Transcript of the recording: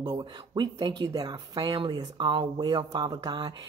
Lord. We thank you that our family is all well, Father God.